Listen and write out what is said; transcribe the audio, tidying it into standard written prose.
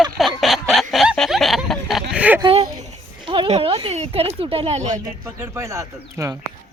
हळूहळू ते खरंच तुटायला आले आता. नीट पकड पहिला हातात. हा.